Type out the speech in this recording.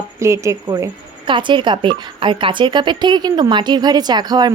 প্লেটে করে, কাচের কাপে। আর কাচের কাপের থেকে কিন্তু মাটির ভাঁড়ে চা খাওয়ার।